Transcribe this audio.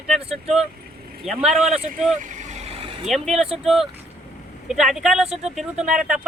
చుట్టూ, ఎంఆర్ఓల చుట్టూ, ఎండీల చుట్టూ, ఇట్లా అధికారుల చుట్టూ తిరుగుతున్నారే తప్ప.